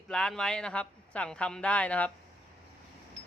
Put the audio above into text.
ร้านไว้นะครับ สั่งทำได้นะครับ